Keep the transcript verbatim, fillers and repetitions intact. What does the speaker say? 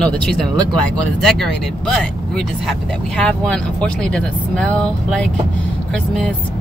Know what the tree's gonna look like when it's decorated, but we're just happy that we have one. Unfortunately, it doesn't smell like Christmas.